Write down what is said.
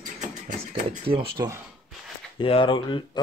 Так сказать, тем, что я